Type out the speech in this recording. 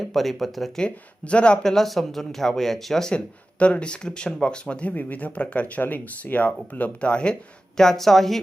परिपत्रके जर आपल्याला समजून घ्यावयाची असेल तर डिस्क्रिप्शन बॉक्समध्ये विविध प्रकारच्या लिंक्स या उपलब्ध आहेत, त्याचाही.